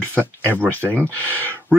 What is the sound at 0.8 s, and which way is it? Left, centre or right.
Speech, right.